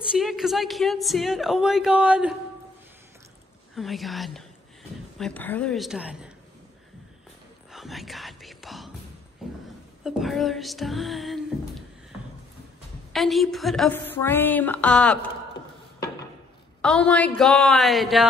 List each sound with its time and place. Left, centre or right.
0.1 s a woman's voice: centre
3.7 s a woman's voice: centre
7.7 s speech: centre
9.4 s a sound: centre
10.0 s a woman's voice: centre
13.1 s a woman's voice: centre
16.8 s a woman's voice: centre